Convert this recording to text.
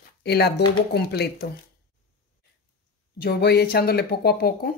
El adobo completo. Yo voy echándole poco a poco.